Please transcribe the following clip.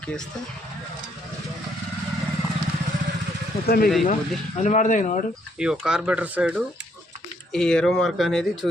వేస్తే మొత్తం. అయిపోద్ది. అన్ని వాడదాయి వాడు. ఈ కార్బొరేటర్ సైడు ఈ ఎరో మార్క్ అనేది.